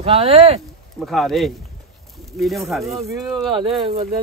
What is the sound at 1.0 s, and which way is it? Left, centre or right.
Speech, centre.